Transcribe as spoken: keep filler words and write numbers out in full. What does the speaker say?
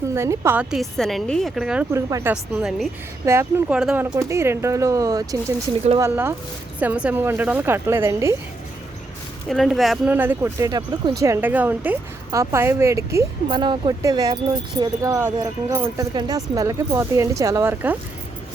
ఉందని పాత తీస్తానండి. ఎక్కడికక్కడ పురుగు పట్టేస్తుందండి. వేప నూనె కొడదాం అనుకుంటే ఈ రెండు రోజులు చిన్న చిన్న చినుకుల వల్ల సెమ సెమగా ఉండడం వల్ల కట్టలేదండి. ఇలాంటి వేప నూనె అది కొట్టేటప్పుడు కొంచెం ఎండగా ఉంటే ఆ పై వేడికి మనం కొట్టే వేప నూనె చేదుగా అదే రకంగా ఉంటుంది కంటే ఆ స్మెల్కి పోతాయండి చాలా వరకు.